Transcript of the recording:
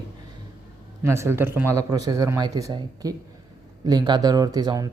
नसेल तर तुम्हाला प्रोसेसर माहितीच आहे की लिंक आधारवरती जाऊन.